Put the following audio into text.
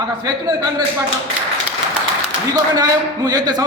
మాకు ఆ స్వేచ్ఛ ఉన్నది కాంగ్రెస్ పార్టీ. నీకొక న్యాయం, నువ్వు చేస్తే.